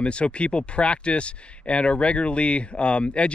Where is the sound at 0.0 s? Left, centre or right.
Left.